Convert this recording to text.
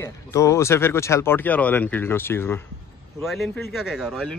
तो उसे फिर कुछ हेल्प आउट किया रॉयल एनफील्ड ने उस चीज़ में? रॉयल एनफील्ड क्या कहेगा, रॉयल।